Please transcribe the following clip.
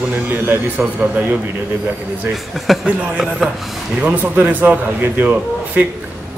उनीहरूले यसलाई रिसर्च गर्दा, यो भिडियो देख्दाखेरि चाहिँ ए ल, यसलाई त हिर्काउनु सक्दो रहेछ खालके त्यो फेक।